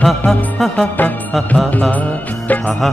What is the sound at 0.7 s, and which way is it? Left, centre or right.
Music, left.